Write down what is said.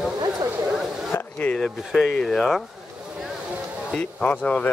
Ok, le buffet est là. Puis on s'en va vers